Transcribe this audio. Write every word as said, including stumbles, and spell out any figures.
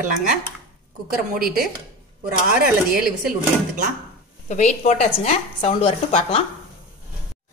குக்கரை மூடிட்டு ஒரு ஆறு அல்லது ஏழு விசில் விட்டு எடுத்துக்கலாம். இப்போ வெயிட் போட்டாச்சுங்க. சவுண்டு வரட்டும் பார்க்கலாம்.